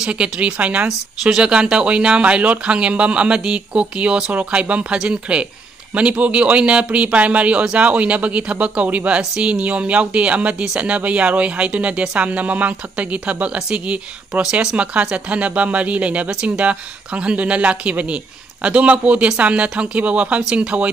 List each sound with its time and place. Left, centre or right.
0.0 s a man's voice: centre